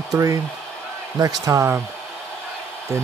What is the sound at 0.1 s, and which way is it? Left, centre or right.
Speech, right.